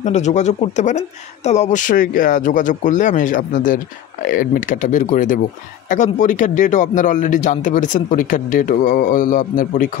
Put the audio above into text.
আপনারা যোগাযোগ করতে পারেন, তাহলে অবশ্যই যোগাযোগ করলে আমি আপনাদের অ্যাডমিট কার্ডটা বের করে দেবো। এখন পরীক্ষার ডেটও আপনারা অলরেডি জানতে পেরেছেন। পরীক্ষার ডেট হলো আপনার পরীক্ষা।